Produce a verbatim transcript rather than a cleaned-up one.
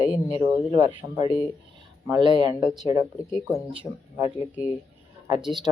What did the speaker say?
ఇన్ని రోజులు వర్షం పడి మళ్ళీ ఎండ వచ్చేటప్పటికి కొంచెం వాటికి అడ్జస్ట్.